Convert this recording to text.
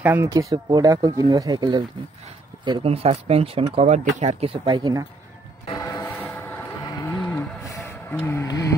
আমি কিছু প্রোডাক্টও কিনবো সাইকেলের জন্য, এরকম সাসপেনশন কভার দেখি আর কিছু পাই কিনা।